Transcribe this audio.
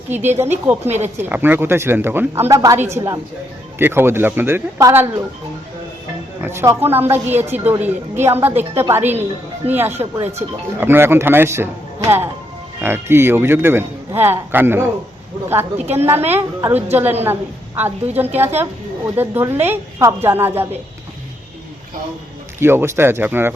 কি দিয়ে জানি কোপ মেরেছে। আপনারা কোথায় ছিলেন তখন? আমরা বাড়ি ছিলাম। কে খবর দিল আপনাদেরকে? পাড়ার লোক। আচ্ছা। তখন আমরা গিয়েছি দৌড়িয়ে, গিয়ে আমরা দেখতে পারিনি, নিয়ে আসে পড়েছিল। আপনারা এখন থানায় এসেছেন? হ্যাঁ। কি অভিযোগ দেবেন? হ্যাঁ। কার নামে? কার্তিকের নামে আর উজ্জ্বলের নামে, আর দুইজনকে আছে, ওদের ধরলেই সব জানা যাবে। কি অবস্থায় আছে আপনারা?